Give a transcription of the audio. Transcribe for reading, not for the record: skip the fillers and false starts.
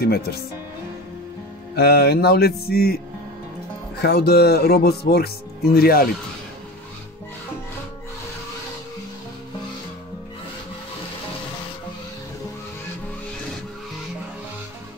Centimeters. And now let's see how the robots works in reality.